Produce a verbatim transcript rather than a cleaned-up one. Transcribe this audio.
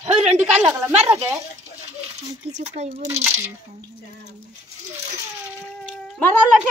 हई रंडी का लगला मार के। हम किछु कहबो नहीं। मारा।